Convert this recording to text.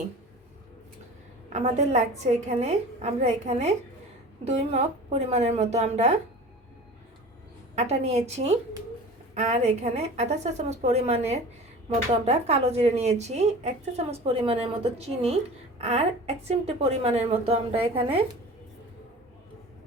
আমাদের লাগছে এখানে, আমরা এখানে 2 মগ পরিমাণের মতো আমরা আটা নিয়েছি। আর এখানে আধা চা চামচ পরিমাণের মতো আমরা কালো জিরে নিয়েছি, 1 চা চামচ পরিমাণের মতো চিনি, আর 1 চিমটে পরিমাণের মতো আমরা এখানে।